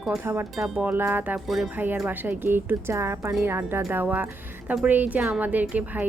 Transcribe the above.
কথাবার্তা বলা, তারপরে ভাইয়ার বাসায় গিয়ে একটু চা পানির আড্ডা দেওয়া, তারপরে এই যে আমাদেরকে ভাই।